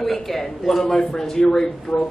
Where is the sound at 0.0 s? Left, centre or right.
Centre.